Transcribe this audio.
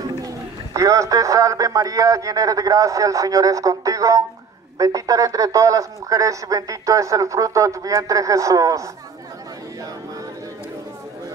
Dios te salve María, llena eres de gracia, el Señor es contigo. Bendita eres entre todas las mujeres y bendito es el fruto de tu vientre, Jesús.